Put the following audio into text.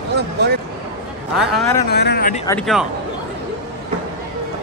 ആരാണ് അടിക്കണോ?